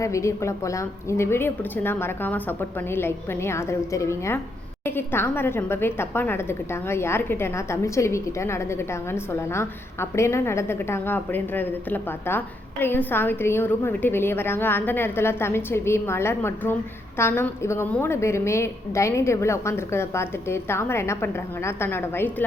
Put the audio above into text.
வீடியோக்குள்ளே போகலாம். இந்த வீடியோ பிடிச்சிருந்தா மறக்காமல் சப்போர்ட் பண்ணி லைக் பண்ணி ஆதரவு தெரிவிங்க. இன்றைக்கி தாமரை ரொம்பவே தப்பாக நடந்துக்கிட்டாங்க. யார்கிட்டனா தமிழ்ச்செல்வி கிட்ட நடந்துக்கிட்டாங்கன்னு சொல்லலாம். அப்படி என்ன நடந்துக்கிட்டாங்க அப்படின்ற விதத்தில் பார்த்தா தாமரையும் சாவித்திரியும் ரூமை விட்டு வெளியே வராங்க. அந்த நேரத்தில் தமிழ்ச்செல்வி, மலர் மற்றும் தனம் இவங்க 3 பேருமே டைனிங் டேபிளில் உட்காந்துருக்கிறத பார்த்துட்டு தாமரை என்ன பண்ணுறாங்கன்னா தன்னோட வயிற்றுல